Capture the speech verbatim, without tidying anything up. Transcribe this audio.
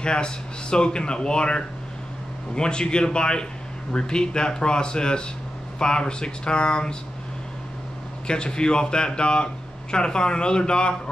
Cast soaking that water. Once you get a bite, repeat that process five or six times. Catch a few off that dock. Try to find another dock.